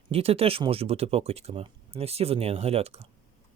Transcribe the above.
Діти теж можуть бути покидьками, не всі вони янголятка.